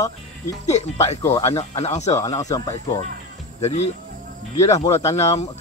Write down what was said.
Itik 4 ekor, anak angsa 4 ekor. Jadi dia dah mula tanam.